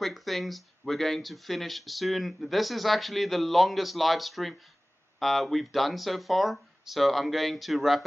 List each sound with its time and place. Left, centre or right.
0.0 s speech: centre